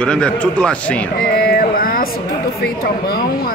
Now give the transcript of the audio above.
É tudo lacinho. É, laço, tudo feito à mão.